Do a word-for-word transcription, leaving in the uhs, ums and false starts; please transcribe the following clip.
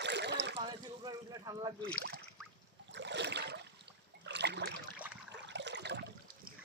পানি থেকে উপরে উঠলে ঠান্ডা লাগবে।